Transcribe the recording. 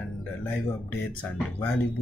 And live updates and valuable.